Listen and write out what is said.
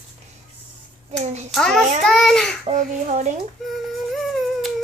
Then his Almost done. Will be holding.